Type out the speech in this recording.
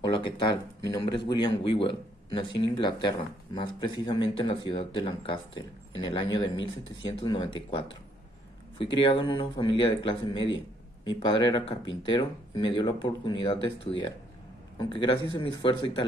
Hola, ¿qué tal? Mi nombre es William Whewell. Nací en Inglaterra, más precisamente en la ciudad de Lancaster, en el año de 1794. Fui criado en una familia de clase media. Mi padre era carpintero y me dio la oportunidad de estudiar. Aunque gracias a mi esfuerzo y talento,